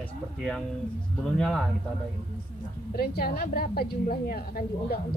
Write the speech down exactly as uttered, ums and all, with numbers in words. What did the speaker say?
Seperti yang sebelumnya lah kita adain. Rencana berapa jumlahnya yang akan diundang untuk